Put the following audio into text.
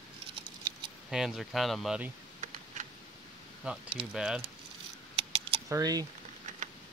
Hands are kind of muddy. Not too bad. 3.